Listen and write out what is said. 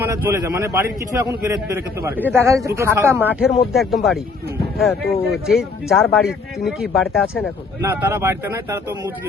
মানে চলে যায়, মানে বাড়ির কিছু এখন বের করতে পারে। এটা দেখা যাচ্ছে ফাঁকা মাঠের মধ্যে একদম বাড়ি। হ্যাঁ, তো যে যার বাড়ি তিনি কি বাড়িতে আছেন এখন? না, তারা বাড়িতে নাই, তারা তো।